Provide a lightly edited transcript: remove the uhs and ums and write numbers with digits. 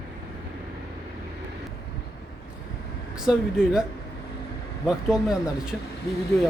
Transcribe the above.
Kısa bir videoyla vakti olmayanlar için bir video.